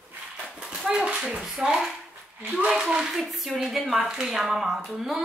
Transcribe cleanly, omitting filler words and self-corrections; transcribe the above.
Poi ho preso due confezioni del marchio Yamamoto. Non